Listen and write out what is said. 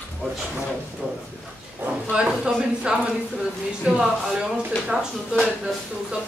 Hoćeš malo to da objasniš? Pa eto, o tome ni sama nisam razmišljala, ali ono što je tačno to je da su, s